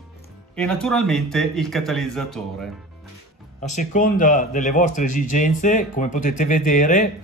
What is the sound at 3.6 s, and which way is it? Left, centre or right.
Speech, centre.